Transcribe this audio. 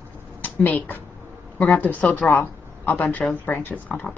make. We're going to have to still draw a bunch of branches on top.